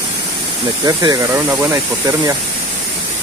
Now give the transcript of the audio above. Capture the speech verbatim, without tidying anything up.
Meterse y agarrar una buena hipotermia.